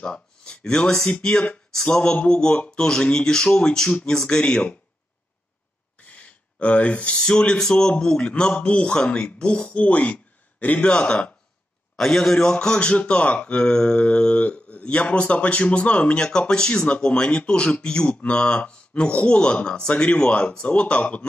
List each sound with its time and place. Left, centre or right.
0.0 s speech: centre
5.9 s a sound: left
7.2 s speech: centre
10.8 s speech: centre
12.0 s speech: centre; by 21.3 s left